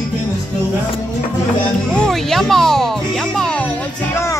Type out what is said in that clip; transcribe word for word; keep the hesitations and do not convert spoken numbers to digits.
Ooh, yummo, yummo. It's yours.